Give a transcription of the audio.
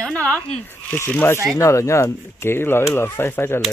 Twb tsis muaj dab tsi noj lawm nyob kev wb los wb los faib faib rau lawv.